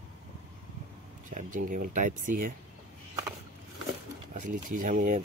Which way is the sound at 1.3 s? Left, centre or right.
Right.